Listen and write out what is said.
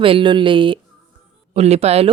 వెల్లుల్లి, ఉల్లిపాయలు.